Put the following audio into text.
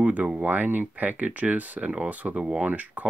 The winding packages and also the varnished